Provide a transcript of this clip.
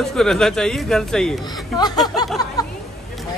उसको रजा चाहिए, घर चाहिए।